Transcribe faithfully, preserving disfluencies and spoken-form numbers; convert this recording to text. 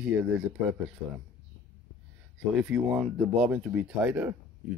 Here, there's a purpose for them. So if you want the bobbin to be tighter, you